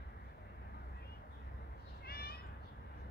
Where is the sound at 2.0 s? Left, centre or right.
Left.